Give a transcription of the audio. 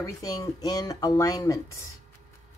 Everything in alignment.